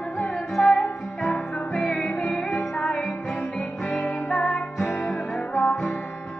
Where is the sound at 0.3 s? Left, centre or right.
Centre.